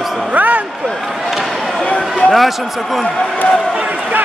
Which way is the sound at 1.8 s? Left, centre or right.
Left.